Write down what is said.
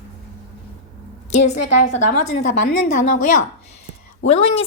이해했을까요? 그래서 나머지는 다 맞는 단어고요. Willingness.